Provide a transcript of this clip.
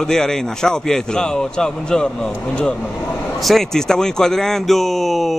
De Arena. Ciao Pietro. Ciao, ciao, buongiorno, buongiorno. Senti, stavo inquadrando